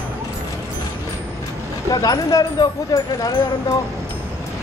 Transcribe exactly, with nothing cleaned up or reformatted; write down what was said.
자, 나는 아름다워 포즈 할게요. 나는 아름다워.